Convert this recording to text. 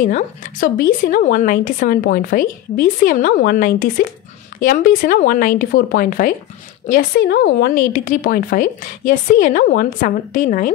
So பிசினா 197.5, பிசிஎம்னா 196, எம்பிசினா 194.5, எஸ்சினா 183.5, எஸ்சிஏனா 179.